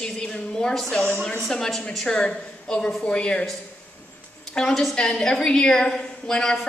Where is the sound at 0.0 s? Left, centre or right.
Centre.